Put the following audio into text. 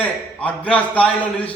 అగ్రస్థాయిలో నిలిచి.